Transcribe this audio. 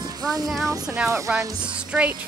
Run now, so now it runs straight.